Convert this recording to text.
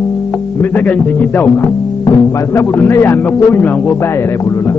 N bɛ se ka n jigi da o kan, bari sabu dun ne y'a mɛn ko ɲɔgɔnko b'a yɛrɛ bolo la.